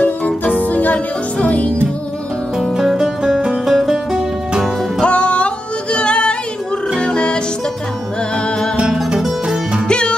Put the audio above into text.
A sonhar meus sonhos. Alguém morreu nesta cama. E